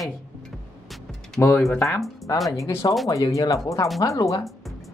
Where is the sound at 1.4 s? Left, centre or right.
Left.